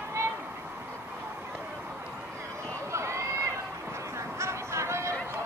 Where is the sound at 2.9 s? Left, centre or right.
Right.